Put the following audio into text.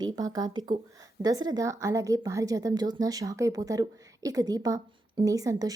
దీప, కార్తిక్, దశరథ అలాగే పారిజాతం, జ్యోత్స్న షాక్ అయిపోతారు. ఇక దీప, నీ సంతోషం.